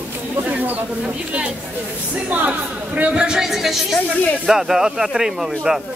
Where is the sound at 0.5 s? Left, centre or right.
Right.